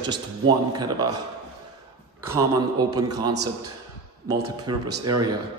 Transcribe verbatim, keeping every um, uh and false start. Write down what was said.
Just one kind of a common open concept multi-purpose area.